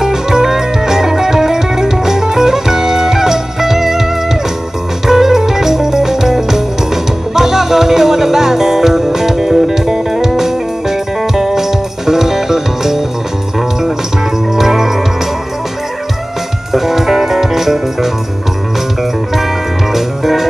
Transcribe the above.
Mathang Audio on the bass.